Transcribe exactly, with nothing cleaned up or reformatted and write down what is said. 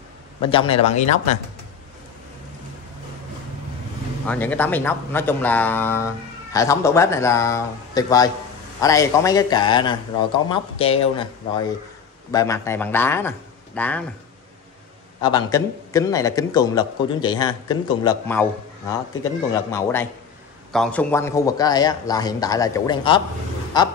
Bên trong này là bằng inox nè. Đó, những cái tấm inox, nói chung là hệ thống tủ bếp này là tuyệt vời. Ở đây có mấy cái kệ nè, rồi có móc treo nè, rồi bề mặt này bằng đá nè, đá nè. Ở bằng kính, kính này là kính cường lực cô chú anh chị ha, kính cường lực màu. Đó, cái kính cường lực màu ở đây. Còn xung quanh khu vực ở đây á, là hiện tại là chủ đang ốp ốp.